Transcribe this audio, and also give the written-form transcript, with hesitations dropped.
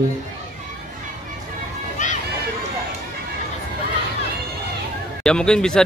Ya mungkin bisa